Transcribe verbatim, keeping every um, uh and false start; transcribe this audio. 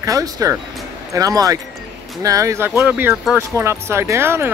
coaster? And I'm like, no. He's like, well, it'll be your first going upside down. And